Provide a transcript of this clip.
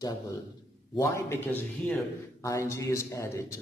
Doubled. Why? Because here ing is added.